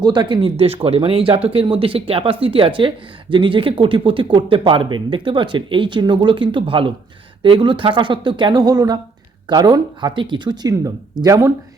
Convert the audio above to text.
যোগ্যতাকে নির্দেশ করে, মানে এই জাতকের মধ্যে সে ক্যাপাসিটি আছে যে নিজেকে কোটিপতি করতে পারবেন। দেখতে পাচ্ছেন এই চিহ্নগুলো কিন্তু ভালো। তো এগুলো থাকা সত্ত্বেও কেন হলো না? কারণ হাতে কিছু চিহ্ন, যেমন